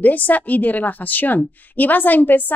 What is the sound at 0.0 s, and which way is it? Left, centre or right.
Speech, left.